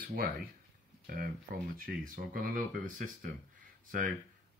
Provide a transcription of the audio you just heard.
Way from the cheese. So I've got a little bit of a system. So